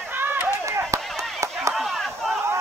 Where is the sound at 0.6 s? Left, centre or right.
Right.